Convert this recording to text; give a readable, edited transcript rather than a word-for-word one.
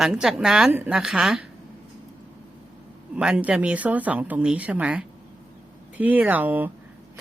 หลังจากนั้นนะคะ มันจะมีโซ่สองตรงนี้ใช่ไหม ที่เรา